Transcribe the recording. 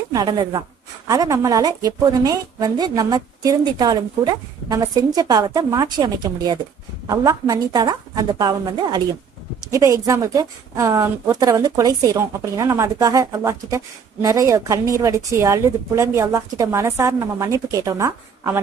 நடந்ததுதான். அதை நம்மளால எப்போதுமே வந்து நம்ம திருந்திட்டாலும் கூட நம்ம செஞ்ச பாவத்தை மாற்றி அமைக்க முடியாது. அல்லாஹ் மன்னித்தாதான் அந்த பாவம் வந்து அழியும். இப்ப எக்ஸாம்பிளுக்கு ஒருத்தரை வந்து கொலை செய்யறோம் அப்படின்னா நம்ம அதுக்காக அல்லாஹ் கிட்ட நிறைய கண்ணீர் வடிச்சு அழுது புலம்பி அல்லாஹ் கிட்ட மனசார நம்ம மன்னிப்பு கேட்டோம்னா அவன்